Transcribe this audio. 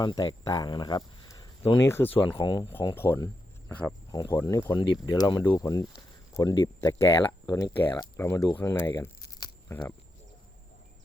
ความแตกต่างนะครับ ตรงนี้คือส่วนของผลนะครับ ของผลนี่ผลดิบ เดี๋ยวเรามาดูผลดิบแต่แก่ละตัวนี้แก่ละเรามาดูข้างในกัน นะครับ